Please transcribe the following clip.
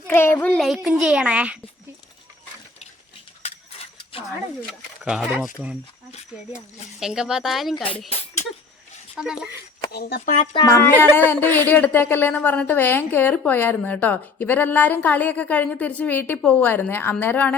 സബ്സ്ക്രൈബും ലൈക്കും ചെയ്യണേ. കാട് മൊത്തം. എങ്ക പാത്താലും കാട്. മമ്മിയാണേൽ എന്റെ വീഡിയോ എടുത്തേക്കല്ലേ എന്ന് പറഞ്ഞിട്ട് വേഗം കയറിപ്പോയായിരുന്നു കേട്ടോ. ഇവരെല്ലാരും കളിയൊക്കെ കഴിഞ്ഞ് തിരിച്ച് വീട്ടിൽ പോവുമായിരുന്നേ. അന്നേരമാണ്.